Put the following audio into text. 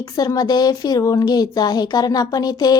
मिक्सरमध्ये फिरवून घ्यायचं आहे, कारण आपण इथे